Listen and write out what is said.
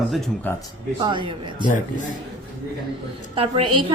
মধ্যে ঝুমকা আছে। পাওয়া যাবে। ভ্যারাইটিস। তারপরে।